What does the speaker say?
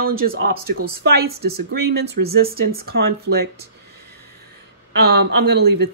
Challenges, obstacles, fights, disagreements, resistance, conflict. I'm going to leave it